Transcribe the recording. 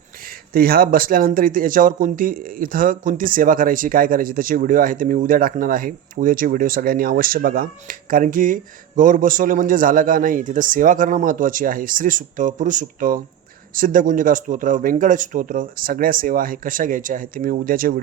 तर ह्या बसल्यानंतर इथे याच्यावर इथं कोणती सेवा करायची, काय करायची, त्याचे व्हिडिओ आहे ते मी उद्या टाकणार आहे. उद्याचे व्हिडिओ सगळ्यांनी अवश्य बघा, कारण की गौर बसवले म्हणजे झालं का नाही, तिथं सेवा करणं महत्त्वाची आहे. श्रीसुक्त, पुरुषसुक्त, सिद्धकुंजिका स्तोत्र, व्यंकटेश स्तोत्र, सगळ्या सेवा आहे, कशा घ्यायच्या आहेत ते मी उद्याच्या व्हिडिओ.